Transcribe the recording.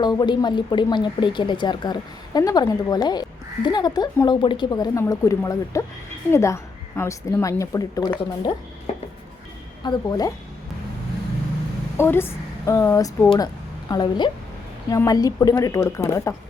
മുളക് പൊടിയും മല്ലിപ്പൊടിയും മഞ്ഞപ്പൊടിയൊക്കെയല്ലേ ചേർക്കാറ് എന്ന് പറഞ്ഞതുപോലെ ഇതിനകത്ത് മുളക് പൊടിക്ക് പകരം നമ്മൾ കുരുമുളക് ഇട്ട് ഇനി ഇതാ ആവശ്യത്തിന് മഞ്ഞപ്പൊടി ഇട്ട് കൊടുക്കുന്നുണ്ട്. അതുപോലെ ഒരു സ്പൂണ് അളവിൽ ഞാൻ മല്ലിപ്പൊടിയും കൂടി ഇട്ട് കൊടുക്കുകയാണ് കേട്ടോ.